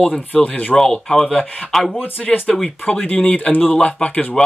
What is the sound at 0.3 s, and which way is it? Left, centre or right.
Speech, left.